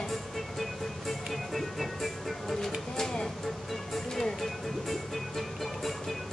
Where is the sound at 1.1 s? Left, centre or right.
Centre.